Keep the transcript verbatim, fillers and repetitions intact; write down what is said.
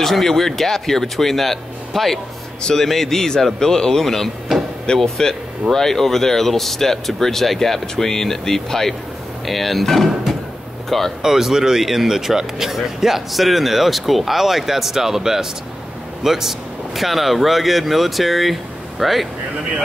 There's gonna be a weird gap here between that pipe. So they made these out of billet aluminum that will fit right over there, a little step to bridge that gap between the pipe and the car. Oh, it's literally in the truck. Yeah, set it in there. That looks cool. I like that style the best. Looks kind of rugged, military, right?